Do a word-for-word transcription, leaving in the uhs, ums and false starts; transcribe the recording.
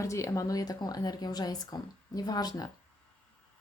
Bardziej emanuje taką energią żeńską. Nieważne.